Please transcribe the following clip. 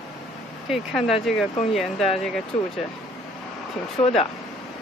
可以看到这个公园的这个柱子，挺粗的。